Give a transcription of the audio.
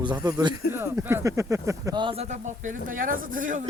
Uzakta dur. Yok ben. Aa zaten bak benim de yarası duruyor.